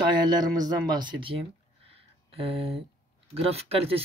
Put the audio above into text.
Ayarlarımızdan bahsedeyim. Grafik kalitesi.